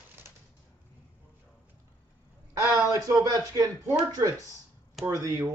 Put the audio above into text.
Alex Ovechkin portraits for the